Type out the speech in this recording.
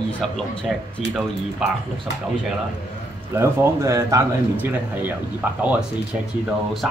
26尺至到269尺啦。兩房嘅單位面積咧係由294尺至到三。